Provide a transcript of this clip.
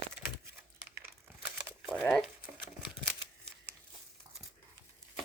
이거를.